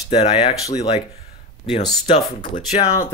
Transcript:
That I actually, like, you know, stuff would glitch out.